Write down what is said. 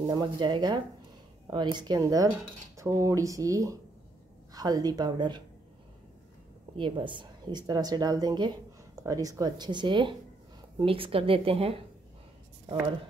नमक जाएगा और इसके अंदर थोड़ी सी हल्दी पाउडर, ये बस इस तरह से डाल देंगे और इसको अच्छे से मिक्स कर देते हैं। और।